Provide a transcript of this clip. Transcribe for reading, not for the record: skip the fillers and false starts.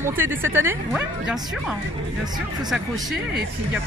Monter dès cette année? Ouais, bien sûr, faut s'accrocher et puis il n'y a